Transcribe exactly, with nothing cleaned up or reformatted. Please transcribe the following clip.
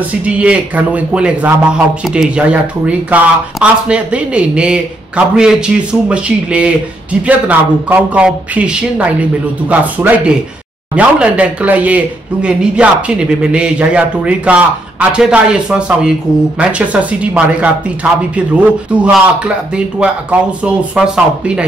City ရဲ့ဂန္ထဝင်ကွင်းလယ်ကစားသမားဟောင်းဖြစ်တဲ့ယာယာတိုရေးက အာဆင်နယ်အသင်းအနေနဲ့ဂါဘရီယယ်ဂျီဆူမရှိလေဒီပြဿနာကိုကောင်းကောင်းဖြေရှင်းနိုင်လိမ့်မယ်လို့သူကဆိုလိုက်တယ်။မြောက်လန်ဒန်ကလပ်ရဲ့လူငယ်နည်းပြဖြစ်နေပေမဲ့လည်းယာယာတိုရေးကအာတေတာရဲ့စွမ်းဆောင်ရည်ကို Manchester City မှာတည်းကသိထားပြီးဖြစ်သလိုသူဟာကလပ်အသင်းအတွက်အကောင်းဆုံးစွမ်းဆောင်ပေးနိုင်